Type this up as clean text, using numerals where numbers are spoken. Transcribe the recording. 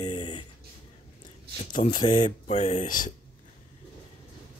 Entonces, pues.